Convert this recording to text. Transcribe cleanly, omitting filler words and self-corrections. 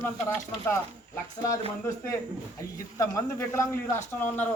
రాష్ట్రమంతా లక్షలాది మంది వస్తే ఇంతమంది వికలాంగులు ఈ రాష్ట్రంలో ఉన్నారు.